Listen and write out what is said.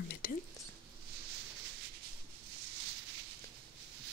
Mittens.